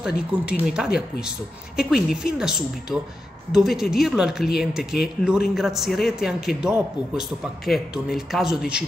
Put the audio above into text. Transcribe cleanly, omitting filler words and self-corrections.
Di continuità di acquisto e quindi fin da subito dovete dirlo al cliente che lo ringrazierete anche dopo questo pacchetto nel caso decida.